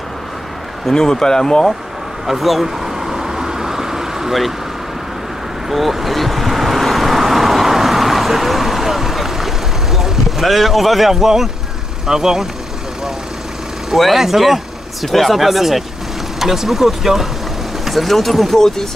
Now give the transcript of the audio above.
Mais nous, on veut pas aller à Moirans. À Voiron. On va aller. Bon, allez. On va vers Voiron. Un Voiron. Ouais, c'est bon. Super, trop sympa, merci. Mec. Merci beaucoup en tout cas. Ça faisait longtemps qu'on peut roter ici.